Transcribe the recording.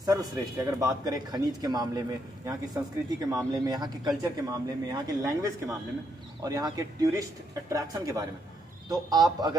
सर्वश्रेष्ठ है। अगर बात करें खनिज के मामले में, यहाँ की संस्कृति के मामले में, यहाँ के कल्चर के मामले में, यहाँ के लैंग्वेज के मामले में और यहाँ के टूरिस्ट अट्रैक्शन के बारे में, तो आप अगर